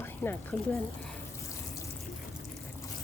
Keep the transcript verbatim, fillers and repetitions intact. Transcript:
หนักเพื่อนๆ